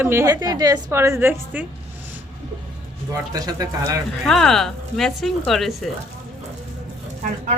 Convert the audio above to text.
মেহেদি dress পরে দেখছি। ভর্তার সাথে কালার। হ্যাঁ, ম্যাচিং করেছে।